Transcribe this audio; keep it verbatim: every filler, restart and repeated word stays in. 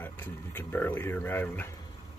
You can barely hear me. I haven't.